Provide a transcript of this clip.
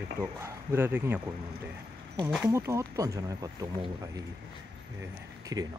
具体的にはこういうもんで、もともとあったんじゃないかと思うぐらい、綺麗な。